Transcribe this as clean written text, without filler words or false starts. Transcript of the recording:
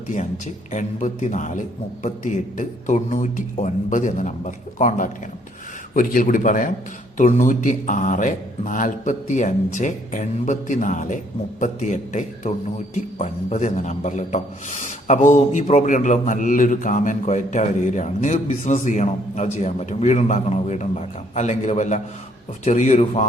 5 84 38 99 എന്ന നമ്പറിൽ കോൺടാക്ട് ചെയ്യണം. ഒരിക്കൽ കൂടി പറയാം, 96 45 84 38 99 എന്ന നമ്പറിൽ കേട്ടോ. അപ്പോൾ ഈ പ്രോപ്പർട്ടി ഉണ്ടല്ലോ, നല്ലൊരു calm and ക്വയറ്റായ ഒരു ഏരിയ ആണ്. നിങ്ങൾ ബിസിനസ് ചെയ്യണോ, അത് ചെയ്യാൻ പറ്റും. വീടുണ്ടാക്കണോ, വീടുണ്ടാക്കാം. അല്ലെങ്കിൽ വല്ല ചെറിയൊരു ഫാം.